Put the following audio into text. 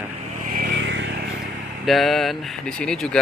Dan di sini juga